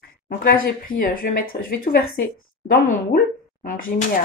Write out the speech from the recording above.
Donc là, j'ai pris, je vais tout verser dans mon moule. Donc j'ai mis